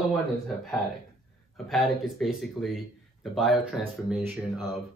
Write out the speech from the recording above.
Another one is hepatic. Hepatic is basically the biotransformation of